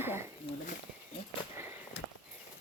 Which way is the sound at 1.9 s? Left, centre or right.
Left.